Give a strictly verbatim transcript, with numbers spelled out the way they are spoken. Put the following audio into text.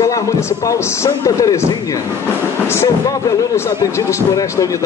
Escolar Municipal Santa Terezinha. São nove alunos atendidos por esta unidade.